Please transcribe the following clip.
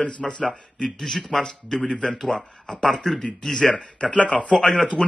26 mars la, le 18 mars 2023 à partir de 10 heures. Ka tila k'a fɔ an ɲɛna tuguni.